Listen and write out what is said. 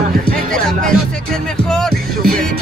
Este rapero se cree el mejor. Sí.